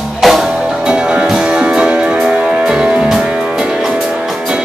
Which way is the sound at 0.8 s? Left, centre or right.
Centre.